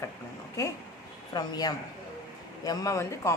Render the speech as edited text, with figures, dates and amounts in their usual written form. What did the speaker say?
Cut பண்ணணும். Okay, from M, எம்மை வந்து.